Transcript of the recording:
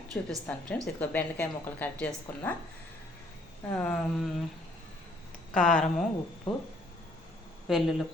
చూపిస్తాను ఫ్రెండ్స్. ఇదిగో బెండకాయ ముక్కలు కట్ చేసుకున్న, కారము, ఉప్పు, వెల్లుల్లి.